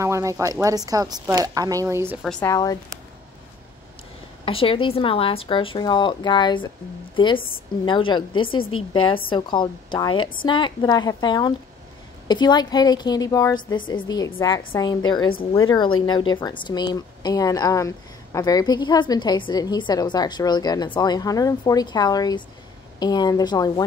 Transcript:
I want to make like lettuce cups, but I mainly use it for salad. I shared these in my last grocery haul. Guys, this, no joke, this is the best so-called diet snack that I have found. If you like payday candy bars, this is the exact same. There is literally no difference to me. And my very picky husband tasted it, and he said it was actually really good. And it's only 140 calories, and there's only one.